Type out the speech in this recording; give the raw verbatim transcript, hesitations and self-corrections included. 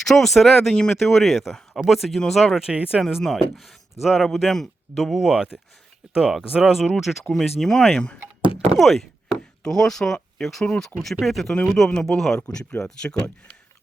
Що всередині метеорита? Або це динозавра чи яйце, не знаю. Зараз будемо добувати. Так, зразу ручечку ми знімаємо. Ой! Того, що якщо ручку вчепити, то неудобно болгарку чіпляти. Чекай.